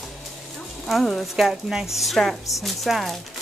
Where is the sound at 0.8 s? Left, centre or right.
Centre.